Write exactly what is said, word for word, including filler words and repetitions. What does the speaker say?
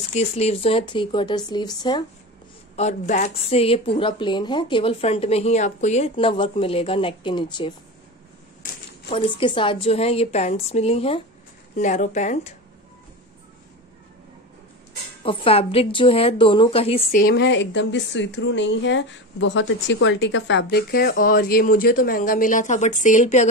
इसकी स्लीव्स जो है three quarter sleeves हैं और बैक से ये पूरा प्लेन है, केवल फ्रंट में ही आपको ये इतना वर्क मिलेगा नेक के नीचे। और इसके साथ जो है ये पैंट्स मिली हैं, नैरो पैंट। और फैब्रिक जो है दोनों का ही सेम है, एकदम भी सी थ्रू नहीं है, बहुत अच्छी क्वालिटी का फैब्रिक है। और ये मुझे तो महंगा मिला था, बट सेल पे अगर।